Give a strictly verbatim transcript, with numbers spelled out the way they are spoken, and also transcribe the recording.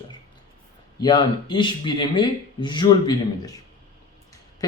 Yani iş birimi joule birimidir.